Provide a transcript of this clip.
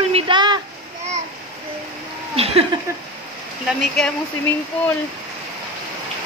Mida. Lami kaya mong swimming pool.